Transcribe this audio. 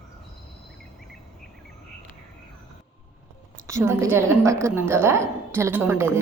ఇందాక జలగని పట్టుకున్నాం కదా, జలగని. చూడండి.